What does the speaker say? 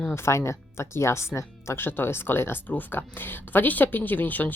Fajny, taki jasny. Także to jest kolejna stylówka. 25,99.